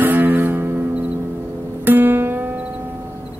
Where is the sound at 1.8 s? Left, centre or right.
Right.